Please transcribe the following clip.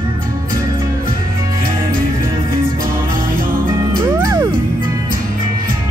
Här ikväll finns bara jag.